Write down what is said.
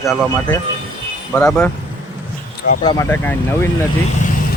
ચાલવા માટે, બરાબર? તો આપણા માટે કાંઈ નવીન નથી.